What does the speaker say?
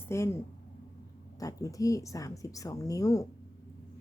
เส้น ตัดอยู่ที่ 32 นิ้ว